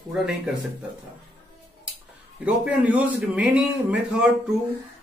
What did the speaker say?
पूरा नहीं कर सकता था। European used many method to